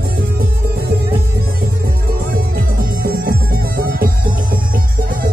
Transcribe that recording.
(no speech)